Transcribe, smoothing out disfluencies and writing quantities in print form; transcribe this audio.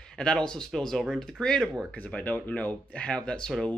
And that also spills over into the creative work, because if I don't, you know, have that sort of